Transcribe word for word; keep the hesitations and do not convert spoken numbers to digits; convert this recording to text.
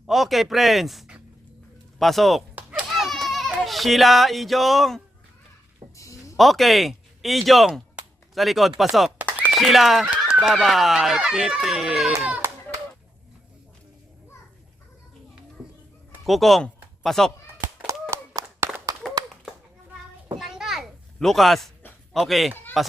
Okay, friends. Pasok. Sheila, Ijong. Okay, Ijong. Sa likod, pasok. Sheila, bye-bye. fifty. Kukong, pasok. Tanggal. Lucas, okay, pasok.